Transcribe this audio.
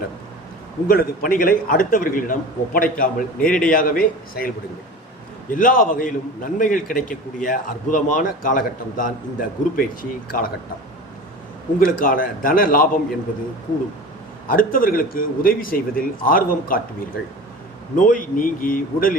உங்களது பணிகளை அடுத்தவர்களிடம் ஒப்படைக்காமல் நேரடியாகவே செயல்படுங்கள். எல்லா வகையிலும் நன்மைகள் கிடைக்கக்கூடிய அற்புதமான காலகட்டம் தான் இந்த குரு பெயர்ச்சி காலகட்டம். உங்களுக்கான தன லாபம் என்பது கூடும். அடுத்தவர்களுக்கு உதவி செய்வதில் ஆர்வம் காட்டுவீர்கள். நோய் நீங்கி உடலில்.